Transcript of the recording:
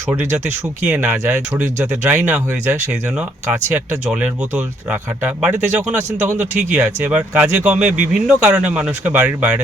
শরীর যাতে শুকিয়ে না যায়, শরীর যাতে ড্রাই না হয়ে যায়, সেই জন্য কাছে একটা জলের বোতল রাখাটা। বাড়িতে যখন আছেন তখন তো ঠিকই আছে, এবার কাজে কমে বিভিন্ন কারণে মানুষকে বাড়ির বাইরে।